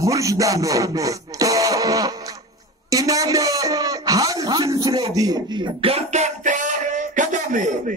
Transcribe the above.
مرشداں دے۔ تو انہاں دے ہر سلسلے دی گردن تے قدم ہے۔